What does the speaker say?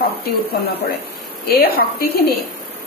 শক্তি উৎপন্ন কৰে। এই শক্তিখিনি।